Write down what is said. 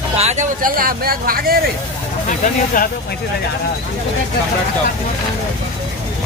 कहाँ जाबो, चल ना, मैं आज भागे रे। ऐसा नहीं होता तो 35,000। सम्राट चौक।